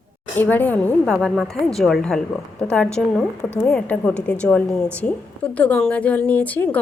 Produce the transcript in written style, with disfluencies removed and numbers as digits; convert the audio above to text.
এবারে আমি বাবার মাথায় জল ঢালবো। তো তার জন্য প্রথমে একটা ঘটিতে জল নিয়েছি, শুদ্ধ গঙ্গা জল নিয়েছি।